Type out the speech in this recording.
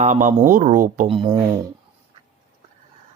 నామము రూపము.